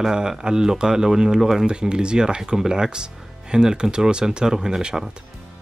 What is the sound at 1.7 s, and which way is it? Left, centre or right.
Speech, right.